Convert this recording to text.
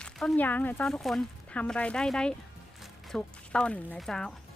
ต้นยางนะเจ้าทุกคน ทำรายได้ได้ทุกต้นนะเจ้า